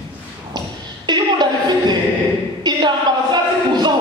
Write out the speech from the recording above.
Iyo umuntu arifite, intambara zazikuzaho.